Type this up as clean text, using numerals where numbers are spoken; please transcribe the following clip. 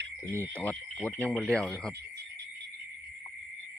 ตัวนี้ตอดปลดยังบ่แล้วอยู่ครับ